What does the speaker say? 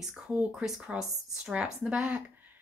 These cool crisscross straps in the back.